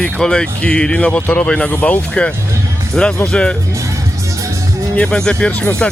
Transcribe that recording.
Kolejki linowo-torowej na Gubałówkę. Zaraz może nie będę pierwszym, ostatnim.